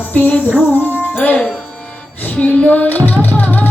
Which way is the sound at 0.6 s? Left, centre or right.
Left.